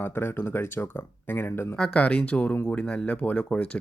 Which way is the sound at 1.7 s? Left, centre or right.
Centre.